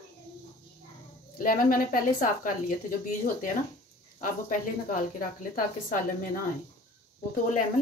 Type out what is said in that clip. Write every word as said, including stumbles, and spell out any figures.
Lemon मैंने पहले साफ़ कर लिए थे, जो बीज होते हैं ना आप वो पहले निकाल के रख ले ताकि सालन में ना आए। वो तो लेमन।